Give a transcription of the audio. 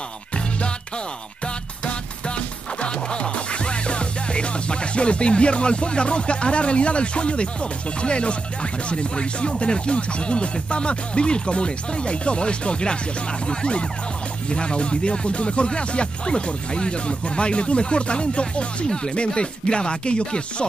Estas vacaciones de invierno, Alfombra Roja hará realidad el sueño de todos los chilenos: aparecer en televisión, tener 15 segundos de fama, vivir como una estrella y todo esto gracias a YouTube. Graba un video con tu mejor gracia, tu mejor caída, tu mejor baile, tu mejor talento o simplemente graba aquello que solo